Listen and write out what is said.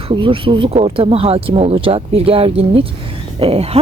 Huzursuzluk ortamı hakim olacak, bir gerginlik.